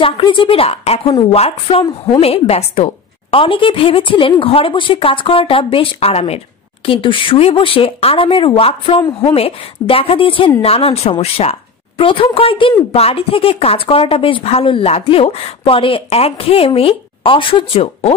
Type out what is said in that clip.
চাকরিজীবীরা এখন work from হোমে ব্যস্ত। অনেকেই ভেবেছিলেন ঘরে বসে কাজ করাটা বেশ আরামের, কিন্তু শুয়ে বসে আরামের ওয়ার্ক ফ্রম হোমে দেখা দিয়েছে নানান সমস্যা। প্রথম কয়েকদিন বাড়ি থেকে কাজ করাটা বেশ ভালো লাগলেও পরে একঘেয়েমি, অসহ্য ও